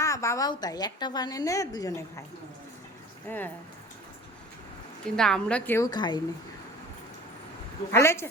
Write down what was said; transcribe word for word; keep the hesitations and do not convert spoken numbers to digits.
বাবাও তাই, একটা পান এনে দুজনে খায়। হ্যাঁ, কিন্তু আমরা কেউ খাইনি। ভালো আছে।